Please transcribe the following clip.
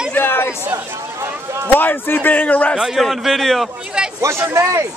Guys. Why is he being arrested? Got you on video. What's your name?